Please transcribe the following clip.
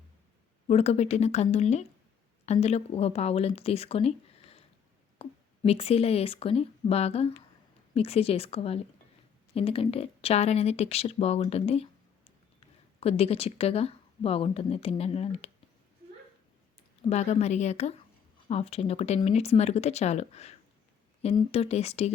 ఉడకబెట్టిన కందుల్ని అందులో ఒక పావులంతు తీసుకొని మిక్సీలో వేసుకొని బాగా మిక్సీ చేసుకోవాలి. ఎందుకంటే చారు అనేది టెక్స్చర్ బాగుంటుంది, కొద్దిగా చిక్కగా బాగుంటుంది తినడానికి. బాగా మరిగాక ఆఫ్ చేయండి. ఒక 10 మినిట్స్ మరిగితే చాలు. ఎంతో టేస్టీగా.